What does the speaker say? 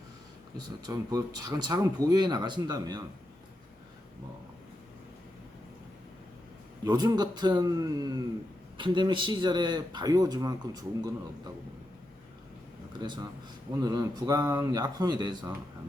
그래서 좀 차근차근 보유해 나가신다면 뭐 요즘 같은 팬데믹 시절에 바이오주만큼 좋은 거는 없다고 봅니다. 그래서 오늘은 부광약품에 대해서.